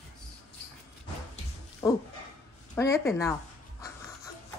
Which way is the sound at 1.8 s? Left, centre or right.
Centre.